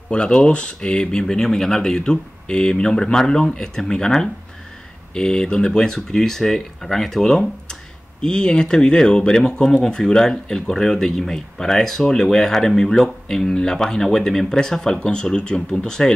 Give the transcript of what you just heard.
Hola a todos, bienvenidos a mi canal de YouTube. Mi nombre es Marlon, este es mi canal, donde pueden suscribirse acá en este botón. Y en este video veremos cómo configurar el correo de Gmail. Para eso le voy a dejar en mi blog, en la página web de mi empresa, falconsolution.cl,